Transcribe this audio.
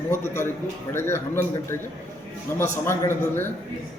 30 ತಾರೀಕು ಬೆಳಗ್ಗೆ 11 ಗಂಟೆಗೆ ನಮ್ಮ ಸಭಾಂಗಣದಲ್ಲಿ.